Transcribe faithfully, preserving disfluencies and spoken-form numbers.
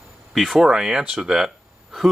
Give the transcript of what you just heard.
Before I answer that,